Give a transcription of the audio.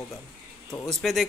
होगा। तो उस पर देखो।